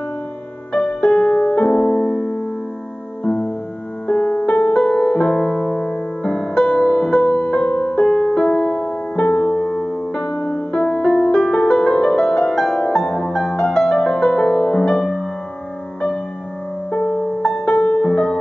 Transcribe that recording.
(no speech)